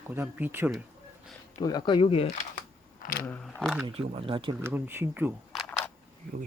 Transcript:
그 다음 비철. 또 아까 여기에 여기는 지금 안 나왔지만 이런 신주, 여기.